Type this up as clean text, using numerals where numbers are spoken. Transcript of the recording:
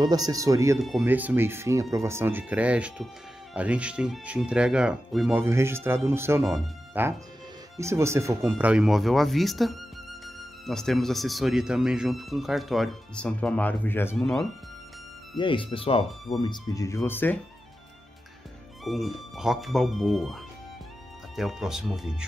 Toda a assessoria do começo, meio e fim, aprovação de crédito, a gente te entrega o imóvel registrado no seu nome, tá? E se você for comprar o imóvel à vista, nós temos assessoria também junto com o cartório de Santo Amaro, 29º. E é isso, pessoal. Vou me despedir de você com Rocky Balboa. Até o próximo vídeo.